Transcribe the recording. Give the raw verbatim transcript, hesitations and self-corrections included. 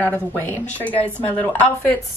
Out of the way. I'll show you guys my little outfits.